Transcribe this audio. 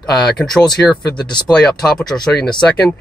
Controls here for the display up top, which I'll show you in a second.